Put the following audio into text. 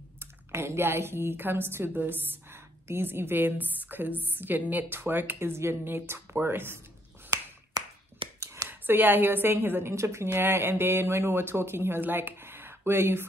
And yeah, he comes to these events because your network is your net worth. So yeah, he was saying he's an entrepreneur. And then when we were talking, he was like, where are you